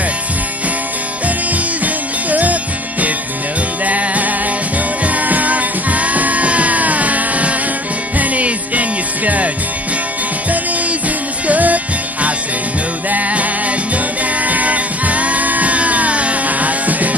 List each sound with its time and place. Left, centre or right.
2.2 s music: right
11.4 s music: right